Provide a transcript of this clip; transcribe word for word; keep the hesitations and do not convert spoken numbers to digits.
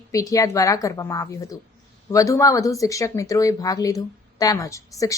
પીઠિયા દ્વારા કરવામાં આવ્યું હતું. વધુમાં વધુ શિક્ષક મિત્રોએ ભાગ લીધો તેમજ શિક્ષક.